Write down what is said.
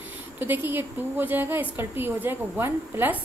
तो देखिए ये 2 हो जाएगा, इक्वल टू ये हो जाएगा 1 प्लस।